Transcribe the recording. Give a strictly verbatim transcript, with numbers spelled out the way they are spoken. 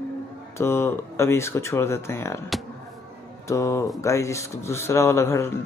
तो अभी इसको छोड़ देते हैं यार। तो गाइस इसको दूसरा वाला घर।